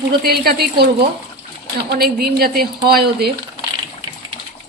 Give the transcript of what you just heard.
পুরো তেলটাতেই করব, অনেক দিন যাতে হয় ওদের।